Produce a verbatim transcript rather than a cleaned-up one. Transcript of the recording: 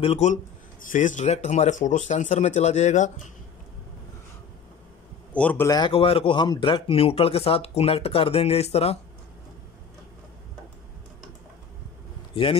बिल्कुल face direct हमारे photo sensor में चला जाएगा। और ब्लैक वायर को हम डायरेक्ट न्यूट्रल के साथ कनेक्ट कर देंगे इस तरह, यानी।